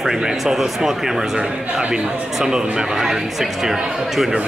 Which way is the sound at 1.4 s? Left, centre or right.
Right.